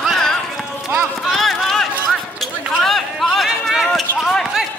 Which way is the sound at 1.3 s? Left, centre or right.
Centre.